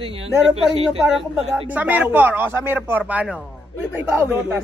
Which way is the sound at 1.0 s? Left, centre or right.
Centre.